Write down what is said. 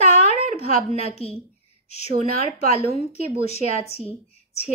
তার আর ভাবনা কি? সোনার পালঙ্কে বসে আছি।